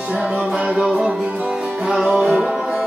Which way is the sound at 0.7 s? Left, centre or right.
Centre.